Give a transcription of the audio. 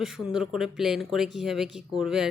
সুন্দর করে প্ল্যান করে কীভাবে কী করবে।